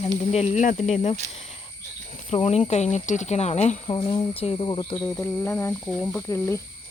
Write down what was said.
അതിന്റെ എല്ലാത്തിന്റെ ഇന്ന് പ്രൂണിങ് കഴിഞ്ഞിട്ടിരിക്കണതാണ്. പ്രൂണിങ് ചെയ്ത് കൊടുത്തത്. ഇതെല്ലാം ഞാൻ കൂമ്പ് കിള്ളി.